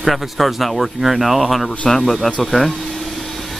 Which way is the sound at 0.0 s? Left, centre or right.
Centre.